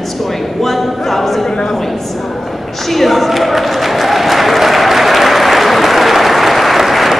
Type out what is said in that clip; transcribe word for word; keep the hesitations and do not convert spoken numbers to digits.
Scoring one thousand points. She is.